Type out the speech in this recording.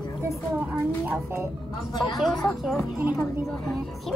This little army outfit. So cute, so cute. And it comes with these little pants.